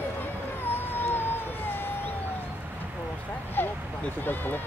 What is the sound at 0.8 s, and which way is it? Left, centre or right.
Emergency vehicle, left.